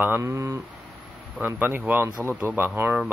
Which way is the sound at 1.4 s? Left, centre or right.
Right.